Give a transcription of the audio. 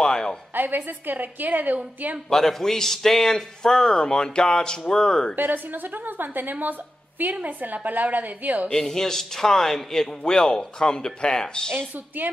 While. Hay veces que requiere de un tiempo. But if we stand firm on God's word, Pero si nosotros nos mantenemos firmes en la palabra de Dios, in His time it will come to pass. En su tiempo.